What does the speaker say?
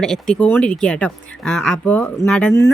എത്തിക്കൊണ്ടിരിക്കുക കേട്ടോ. അപ്പോൾ നടന്ന്.